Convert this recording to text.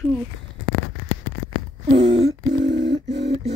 Two.